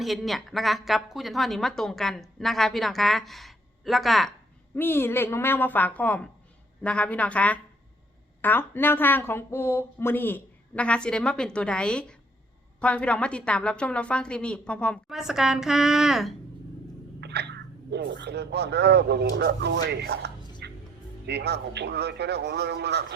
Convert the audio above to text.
เห็นเนี่ยนะคะ กับครูจันทร์นี่มาตรงกันนะคะ พี่น้องคะ แล้วก็มีเลขน้องแมวมาฝากพร้อม นะคะ พี่น้องคะ เอาแนวทางของปูมือนี้นะคะสิได้มาเป็นตัวใด พอพี่น้องมาติดตามรับชมรับฟังคลิปนี้พร้อมๆมาสการค่ะ เจริญพรเด้อเบิ่งและรวย4 5 6คนเลยแค่นี้ผมเลยมันละ